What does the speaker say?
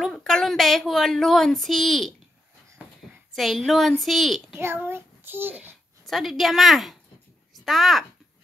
Koj lub npe hu ua Luag Ntxhi. Say Luag Ntxhi. Txhob dhia dhia mas. Stop.